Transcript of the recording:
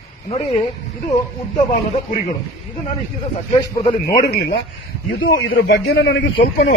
ನೋಡಿ, ಇದು ಉದ್ದ ಬಾಲದ ಕುರಿಗಳು. ಇದು ನಾನು ಇಷ್ಟು ದಿವಸ ಸಕಲೇಶಪುರದಲ್ಲಿ ನೋಡಿರ್ಲಿಲ್ಲ. ಇದು ಇದ್ರ ಬಗ್ಗೆನೂ ನನಗೆ ಸ್ವಲ್ಪನೂ.